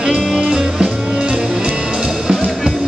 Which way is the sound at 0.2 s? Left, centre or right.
Centre.